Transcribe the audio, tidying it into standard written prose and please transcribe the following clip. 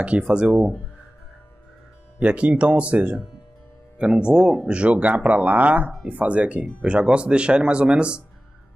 Aqui fazer o... E aqui então, ou seja, eu não vou jogar para lá e fazer aqui. Eu já gosto de deixar ele mais ou menos.